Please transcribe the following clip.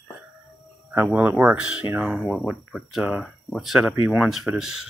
how well it works. You know, what setup he wants for this